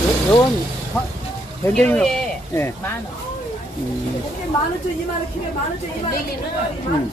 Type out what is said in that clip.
요건 밴댕이는 키로에 예. 10,000원. 10,000원, 2만 원, 키로에 10,000원, 2만 원. 밴댕이는.